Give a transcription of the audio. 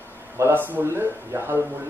Walasmulla, Yahalmulla.